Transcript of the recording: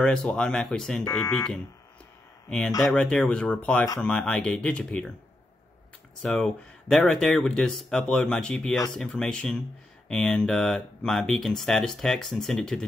APRS will automatically send a beacon. And that right there was a reply from my iGate digipeater. So that right there would just upload my GPS information and my beacon status text and send it to the